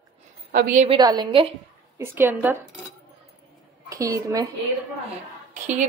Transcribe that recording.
अब ये भी डालेंगे इसके अंदर खीर में। खीर।